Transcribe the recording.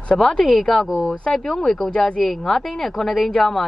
စပါးတဧကကို စိုက်ပျိုးငွေကုန်ကျစရိတ် 5 သိန်းနဲ့ 7 သိန်းကြားမှာ